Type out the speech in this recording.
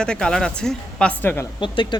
Colour আছে 5টা colour, প্রত্যেকটা।